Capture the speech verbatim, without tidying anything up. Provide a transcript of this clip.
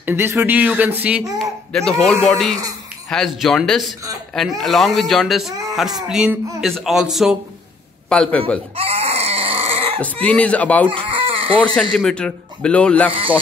In this video you can see that the whole body has jaundice, and along with jaundice her spleen is also palpable. The spleen is about four centimeters below left costal.